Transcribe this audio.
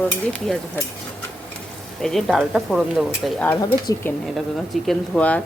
ফোড়ন দিয়ে পেঁয়াজ ভাজছি। এই যে ডালটা ফোড়ন দেবো তাই। আর হবে চিকেন। এই দেখো চিকেন ধোয়া।